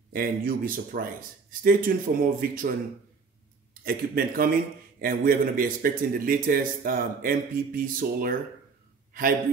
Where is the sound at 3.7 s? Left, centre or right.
Right.